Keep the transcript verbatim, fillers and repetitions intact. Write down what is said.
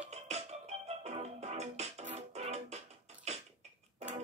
(no speech)